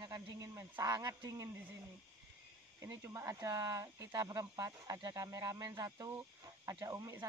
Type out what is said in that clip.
Akan dingin men, sangat dingin di sini. Ini cuma ada kita berempat, ada kameramen satu, ada Umi.